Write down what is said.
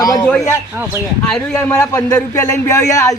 જો યાર. હા ભાઈ. આર્યું યાર, મારા 15 રૂપિયા લઈને બે યાર.